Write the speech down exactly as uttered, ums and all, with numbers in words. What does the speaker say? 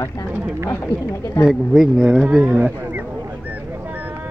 เมฆวิ่งเลยนะพี่เห็นไหม